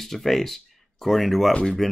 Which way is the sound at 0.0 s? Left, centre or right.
Centre.